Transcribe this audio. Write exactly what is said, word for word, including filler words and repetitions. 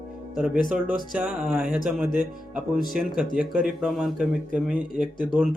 तर बेसल डोसच्या ह्याच्यामध्ये आपण शेणखत एकरी प्रमाण कमीत कमी एक ते दोन.